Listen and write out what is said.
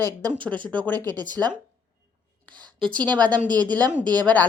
একদম ছোটো ছোটো করে কেটেছিলাম। তো চিনে বাদাম দিয়ে দিলাম, দিয়ে এবার।